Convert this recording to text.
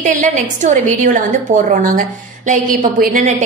டீட்டெயிலில் next ஒரு வீடியோவில் வந்து போடுறோம் நாங்கள். லைக் இப்போ என்னென்ன.